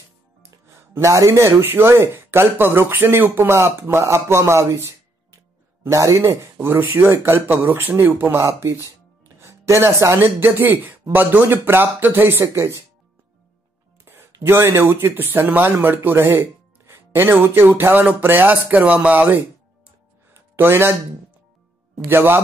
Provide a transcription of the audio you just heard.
નારીને ઋષિઓએ કલ્પવૃક્ષની ઉપમા આપવામાં આવી છે. નારીને ઋષિઓએ કલ્પવૃક્ષની ઉપમા આપી છે. તેના સાનિધ્યથી બધું જ પ્રાપ્ત થઈ શકે છે. જો એને ઉચિત સન્માન મળતું રહે, એને ઊંચે ઉઠાવવાનો પ્રયાસ કરવામાં આવે, તો એના જવાબ.